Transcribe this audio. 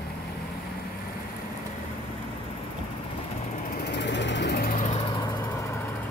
(no speech)